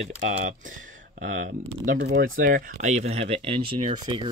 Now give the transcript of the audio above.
Number boards there. I even have an engineer figure.